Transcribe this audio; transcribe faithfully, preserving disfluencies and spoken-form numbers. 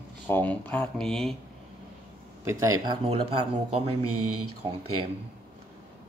ของภาคนี้ ไปใส่ภาคนู้นแล้วภาคนู้นก็ไม่มีของแถม